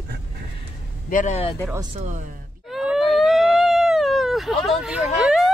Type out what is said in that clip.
They're also. Hold on to your hats.